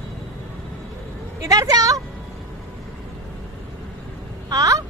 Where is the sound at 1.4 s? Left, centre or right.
Right.